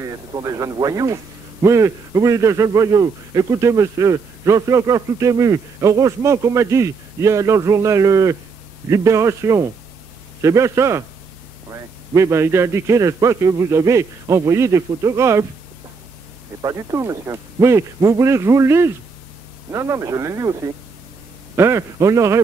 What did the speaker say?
Ce sont des jeunes voyous. Oui, oui, des jeunes voyous. Écoutez, monsieur, j'en suis encore tout ému. Heureusement qu'on m'a dit, il y a dans le journal Libération. C'est bien ça? Oui. Oui, ben, il est indiqué, n'est-ce pas, que vous avez envoyé des photographes. Mais pas du tout, monsieur. Oui, vous voulez que je vous le lise? Non, non, mais je l'ai lu aussi. Hein, on aurait